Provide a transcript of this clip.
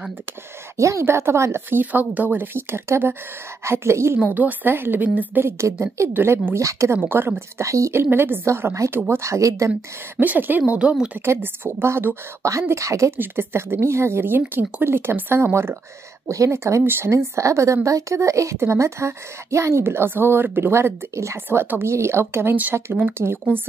عندك. يعني بقى طبعا لا في فوضى ولا في كركبه، هتلاقيه الموضوع سهل بالنسبة لك جدا. الدولاب مريح كده، مجرد ما تفتحيه الملابس ظاهره معاكي وواضحة جدا، مش هتلاقي الموضوع متكدس فوق بعضه، وعندك حاجات مش بتستخدميها غير يمكن كل كام سنة مرة. وهنا كمان مش هننسى ابدا بقى كده اهتماماتها يعني بالازهار، بالورد اللي سواء طبيعي أو كمان شكل ممكن يكون.